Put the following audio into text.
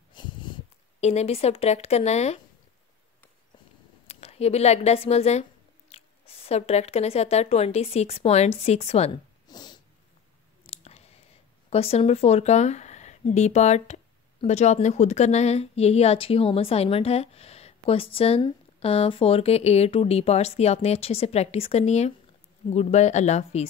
इन्हें भी सब्ट्रैक्ट करना है, ये भी लाइक डेसिमल्स हैं, सब्ट्रैक्ट करने से आता है 26.61। क्वेश्चन नंबर 4 का डी पार्ट बच्चों आपने खुद करना है, यही आज की होम असाइनमेंट है। क्वेश्चन 4 के ए to D parts की आपने अच्छे से प्रैक्टिस करनी है। गुड बाय, अल्लाह हाफिज़।